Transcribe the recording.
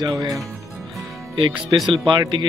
जाओ हैं एक स्पेशल पार्टी के।